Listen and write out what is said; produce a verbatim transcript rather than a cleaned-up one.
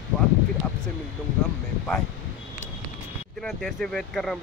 बाद फिर आपसे मिल दूंगा मैं, बाय। इतना देर से वेट कर रहा हूँ।